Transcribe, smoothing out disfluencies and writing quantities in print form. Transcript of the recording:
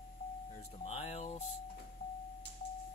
There's the miles.